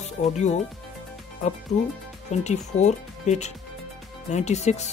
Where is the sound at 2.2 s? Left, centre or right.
Left.